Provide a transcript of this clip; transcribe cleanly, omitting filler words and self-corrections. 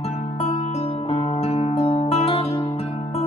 (no speech)